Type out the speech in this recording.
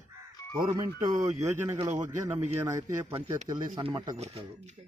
Government ಯೋಜನೆಗಳ ಬಗ್ಗೆ ನಮಗೇನಾಯ್ತು, ಪಂಚಾಯತಿಯಲ್ಲಿ ಸಣ್ಣ ಮಟ್ಟಕ್ಕೆ ಬರ್ತದೆ.